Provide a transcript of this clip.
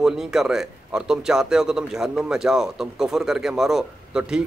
नहीं कर रहे और तुम चाहते हो कि तुम जहन्नुम में जाओ, तुम कुफर करके मरो, तो ठीक।